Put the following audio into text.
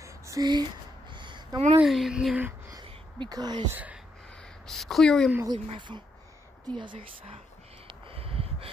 See? I want to in there because it's clearly I'm holding my phone the other side.